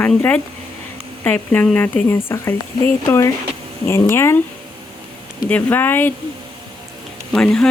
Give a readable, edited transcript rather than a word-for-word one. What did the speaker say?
Type lang natin yan sa calculator. Ganyan. Divide.